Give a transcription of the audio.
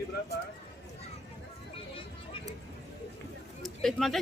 Berapa? Mata.